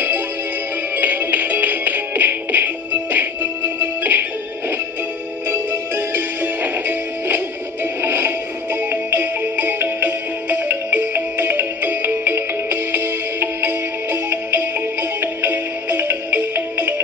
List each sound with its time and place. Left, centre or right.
0.9 s music: right